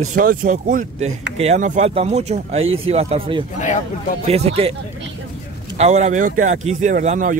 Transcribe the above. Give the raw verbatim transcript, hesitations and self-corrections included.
El sol se oculte, que ya no falta mucho, ahí sí va a estar frío. Fíjese que ahora veo que aquí sí de verdad no había.